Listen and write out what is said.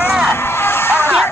Here.